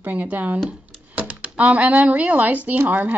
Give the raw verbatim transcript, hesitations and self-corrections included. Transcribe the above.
Bring it down. Um, and then realized the arm